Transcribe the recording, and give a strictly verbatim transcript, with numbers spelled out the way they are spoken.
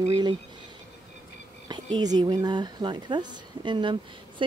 Really easy when they're like this. And um, see.